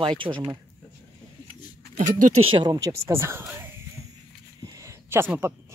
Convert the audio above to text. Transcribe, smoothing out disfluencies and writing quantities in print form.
Чого ж ми? Ну, ти ще громче б сказав. Зараз ми.